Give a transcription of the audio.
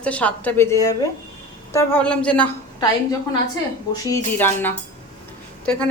7টা বেজে যাবে। তার ভাবলাম যে না, টাইম যখন আছে বসিয়েই দিই রান্না। তো এখানে।